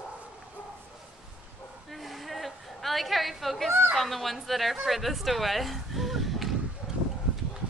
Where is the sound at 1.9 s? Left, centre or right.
Centre.